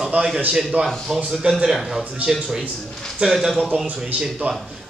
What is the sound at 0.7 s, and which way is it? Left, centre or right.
Speech, right.